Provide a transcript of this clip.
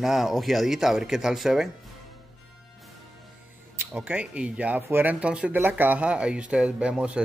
Una ojeadita a ver qué tal se ve. Ok, y ya afuera entonces de la caja, ahí ustedes vemos.